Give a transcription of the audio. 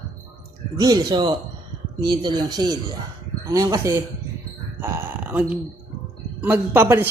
deal. So, hindi tuloy yung sale. Ngayon kasi, magpapalit.